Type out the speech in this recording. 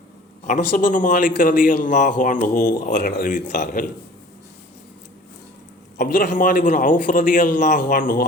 அனஸ் இப்னு மாலிக் ரலியல்லாஹு அன்ஹு அவர்கள் அறிவித்தார்கள், அப்துர் ரஹ்மான் இப்னு அவுஃப் ரலியல்லாஹு அன்ஹு.